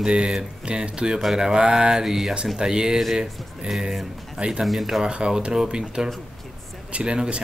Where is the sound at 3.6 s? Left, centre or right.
Centre.